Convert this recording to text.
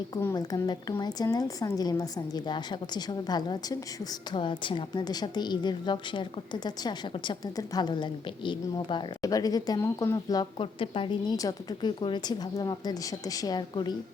আলাইকুম, welcome back to my channel Sanjilima Sanjida. আশা করছি সবাই ভালো আছেন, সুস্থ আছেন। আপনাদের সাথে ঈদের ব্লগ শেয়ার করতে যাচ্ছি, আশা করছি আপনাদের ভালো লাগবে। ঈদ মোবারক। এবার ঈদে তেমন কোনো ব্লগ করতে পারিনি, যতটুকুই করেছি ভাবলাম আপনাদের সাথে শেয়ার করি।